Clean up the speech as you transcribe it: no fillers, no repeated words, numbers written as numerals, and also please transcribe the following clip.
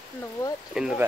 In the what? In the